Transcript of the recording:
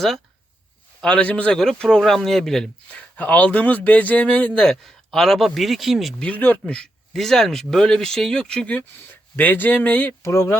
Aracımıza göre programlayabilelim. Aldığımız BCM'de araba 1.2'ymiş, 1.4'müş, dizelmiş, böyle bir şey yok. Çünkü BCM'yi program